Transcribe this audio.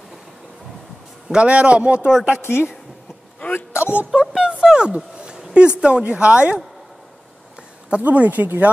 Galera, ó, o motor tá aqui. Eita, motor pesado. Pistão de raia. Tá tudo bonitinho aqui já.